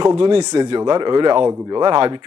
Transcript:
Olduğunu hissediyorlar, öyle algılıyorlar. Halbuki